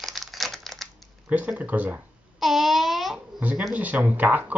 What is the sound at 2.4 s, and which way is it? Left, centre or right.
Babbling, centre.